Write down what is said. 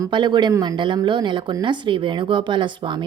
గంపలగూడెం మండలంలో నెలకొన్న శ్రీ వేణుగోపాల స్వామి.